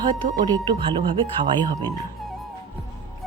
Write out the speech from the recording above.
হয়তো ওর একটু ভালোভাবে খাওয়াই হবে না।